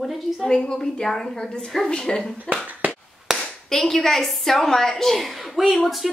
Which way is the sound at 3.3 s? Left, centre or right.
Centre.